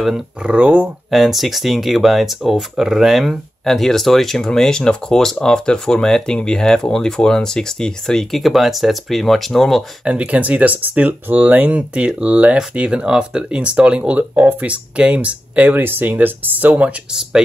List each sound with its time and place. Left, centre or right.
0.4 s speech: right
1.1 s speech: centre
10.0 s speech: right